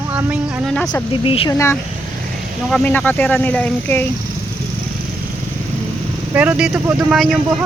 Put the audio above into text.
Aming ano na, subdivision na. Nung kami nakatira nila MK. Pero dito po dumaan yung buha.